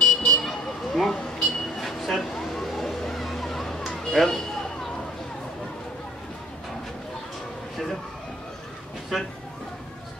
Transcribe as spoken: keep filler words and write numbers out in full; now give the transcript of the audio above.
Move. Sit. Up. Sit. Sit.